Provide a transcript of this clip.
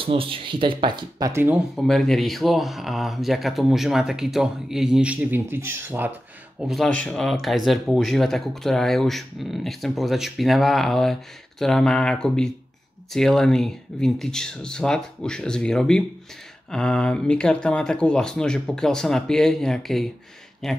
Chytať patinu pomerne rýchlo a vďaka tomu, že má takýto jedinečný vintage vzhľad. Obzvlášť Kaiser používa takú, ktorá je už, nechcem povedať špinavá, ale ktorá má akoby cielený vintage vzhľad už z výroby. A Micarta má takú vlastnosť, že pokiaľ sa napije nejakej